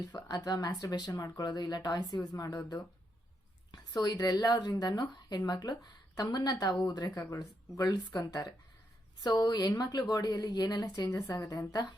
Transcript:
ಅಥವಾ ಮ್ಯಾಸ್ಟರ್ಬೇಷನ್ ಮಾಡ್ಕೊಳ್ಳೋದು, ಇಲ್ಲ ಟಾಯ್ಸ್ ಯೂಸ್ ಮಾಡೋದು. ಸೊ ಇದರೆಲ್ಲದ್ರಿಂದನೂ ಹೆಣ್ಮಕ್ಳು ತಮ್ಮನ್ನು ತಾವು ಉದ್ರೇಕಗೊಳಿಸ್ಕೊಂತಾರೆ. ಸೊ ಹೆಣ್ಮಕ್ಳು ಬಾಡಿಯಲ್ಲಿ ಏನೆಲ್ಲ ಚೇಂಜಸ್ ಆಗುತ್ತೆ ಅಂತ.